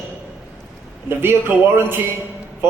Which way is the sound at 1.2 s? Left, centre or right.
Right.